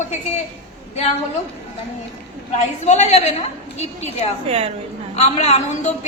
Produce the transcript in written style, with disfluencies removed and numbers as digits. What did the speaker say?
থেকে দেওয়া হলো, মানে প্রাইজ বলা যাবে না, গিফটই দেওয়া হলো। ফেয়ারওয়েল, হ্যাঁ। আমরা আনন্দ।